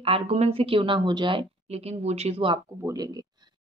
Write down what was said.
Argument से क्यों ना हो जाए, लेकिन वो चीज़ वो आपको बोलेंगे।